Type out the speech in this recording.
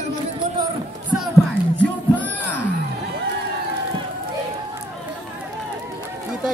Pamit mundur, sampai jumpa. Kita.